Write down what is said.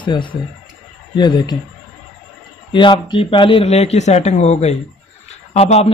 ऐसे ये देखें, ये आपकी पहली रिले की सेटिंग हो गई। अब आपने।